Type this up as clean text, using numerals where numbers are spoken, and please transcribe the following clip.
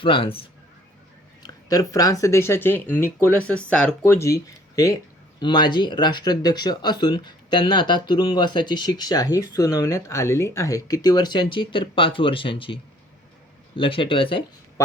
France. तर France देशाचे Nicolas Sarkozy हे माजी राष्ट्राध्यक्ष असून त्यांना आता तुरुंगवासाची शिक्षा ही सुनावण्यात आलेली आहे. किती वर्षांची? तर 5 वर्षांची. लक्षात ठेवायचं आहे.